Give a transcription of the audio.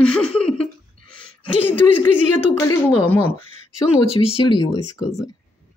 То есть, я только легла, мам. Всю ночь веселилась, скажи.